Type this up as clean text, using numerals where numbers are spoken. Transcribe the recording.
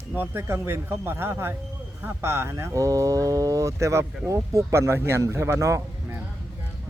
นอนแต่กลางเว็น เขามาท่าพายหาปลาหั่นแหล้ว โอ้ แต่ว่า โอ้ ปลูกปานว่าเฮือนแท้ว่าเนาะ แม่น โ